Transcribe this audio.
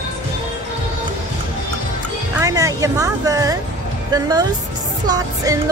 I'm at Yaamava, the most slots in the